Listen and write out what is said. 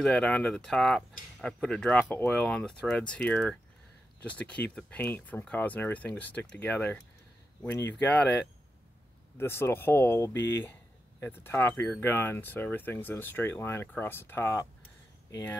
That onto the top. I put a drop of oil on the threads here just to keep the paint from causing everything to stick together. When you've got it, this little hole will be at the top of your gun, so everything's in a straight line across the top. And